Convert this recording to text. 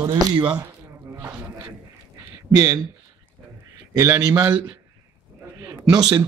Sobreviva. Bien, el animal no se